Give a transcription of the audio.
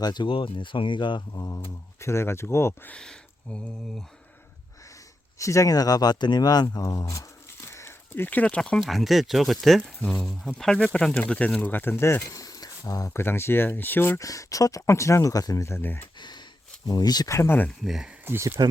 가지고, 네, 송이가 필요해 가지고 시장에 나가 봤더니만 1kg 조금 안 됐죠. 그때 한 800g 정도 되는 것 같은데 그 당시에 10월 초 조금 지난 것 같습니다. 네. 28만원, 네, 28.